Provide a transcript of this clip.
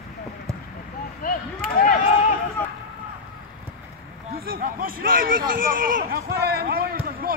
Yusuf! Lan Yusuf'un oğlum! Ya koy ayağını koy.